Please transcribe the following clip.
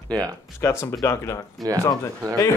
Yeah. It's got some badonkadonk. Yeah. That's all I'm saying.